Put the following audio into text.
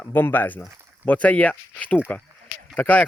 Бомбезна. Бо це є штука. Така, як